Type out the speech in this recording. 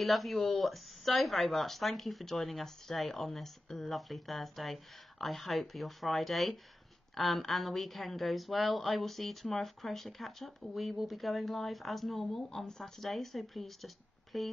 Love you all so very much. Thank you for joining us today on this lovely Thursday. I hope your Friday and the weekend goes well. I will see you tomorrow for Crochet Catch Up. We will be going live as normal on Saturday, so please